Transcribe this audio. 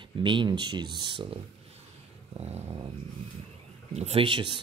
mean, she's vicious.